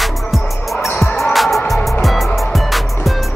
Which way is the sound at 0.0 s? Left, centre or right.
Centre.